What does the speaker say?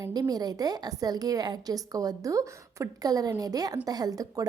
అండి. మీరైతే అస్సలకి యాడ్ చేసుకోవద్దు. ఫుడ్ కలర్ అనేది అంత హెల్త్కి కూడా.